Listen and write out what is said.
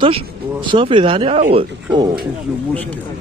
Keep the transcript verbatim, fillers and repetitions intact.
صافي ذاني عاود. أوه. مشكل.